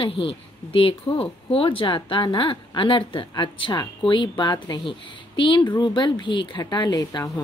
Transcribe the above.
नहीं, देखो हो जाता ना अनर्थ. अच्छा कोई बात नहीं, 3 रूबल भी घटा लेता हूँ.